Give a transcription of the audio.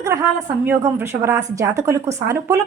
గ్రహాల సంయోగం వృషభ రాశి జాతకులకు సానుకూల.